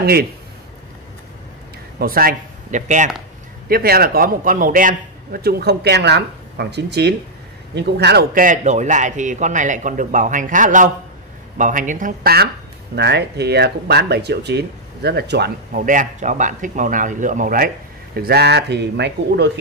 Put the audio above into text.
Nghìn. Màu xanh đẹp keng. Tiếp theo là có một con màu đen, nói chung không keng lắm, khoảng 99 nhưng cũng khá là ok. Đổi lại thì con này lại còn được bảo hành khá là lâu, bảo hành đến tháng 8. Đấy thì cũng bán 7,9 triệu, rất là chuẩn. Màu đen, cho bạn thích màu nào thì lựa màu đấy. Thực ra thì máy cũ đôi khi.